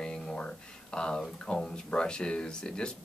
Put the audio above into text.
Or combs, brushes. Just